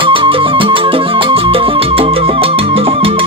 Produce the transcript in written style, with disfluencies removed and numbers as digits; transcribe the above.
(no speech)